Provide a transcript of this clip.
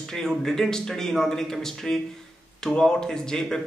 Who didn't study inorganic chemistry throughout his JEE.